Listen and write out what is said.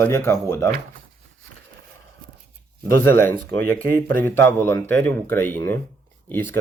Чоловіка года до Зеленського, який привітав волонтерів України і сказав.